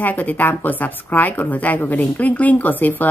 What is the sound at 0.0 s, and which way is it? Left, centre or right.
Speech, left.